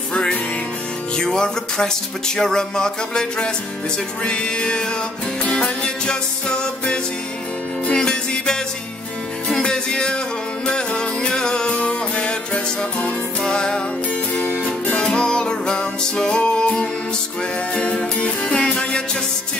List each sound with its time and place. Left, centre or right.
0.1 s music: left
9.6 s music: centre
15.0 s music: centre
17.9 s music: centre